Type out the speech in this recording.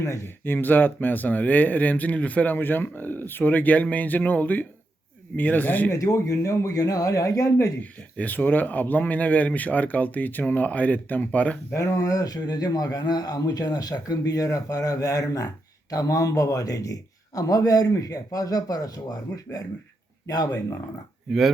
Gelmedi. İmza atmaya sana. Remzi Nilüfer amcam sonra gelmeyince ne oldu? Miras işi. Gelmedi, o günden bugüne hala gelmedi işte. Sonra ablam yine vermiş ark altı için ona ayretten para. Ben ona da söyledim, agana, amcana sakın 1 lira para verme. Tamam baba dedi. Ama vermiş ya, fazla parası varmış, vermiş. Ne yapayım ben ona? Ver.